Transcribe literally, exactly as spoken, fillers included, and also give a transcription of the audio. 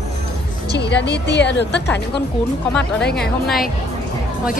Chị đã đi tia được tất cả những con cún có mặt ở đây ngày hôm nay. Ngoài kia.